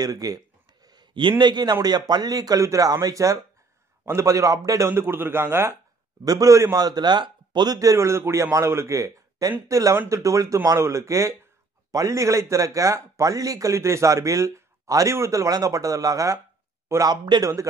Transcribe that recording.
இருக்கு. இன்னைக்கு நம்முடைய பள்ளி கல்வித்துறை அமைச்சர் வந்து பார்த்தீங்கன்னா அப்டேட் வந்து கொடுத்துருக்காங்க. பிப்ரவரி மாதத்தில் பொதுத் தேர்வு எழுதக்கூடிய மாணவர்களுக்கு 10th 11th 12th மாணவர்களுக்கு பள்ளிகளை திறக்க பள்ளி கல்வித்துறை சார்பில் அறிவுறுத்தல் வழங்கப்பட்டதாக ஒரு அப்டேட் வந்து.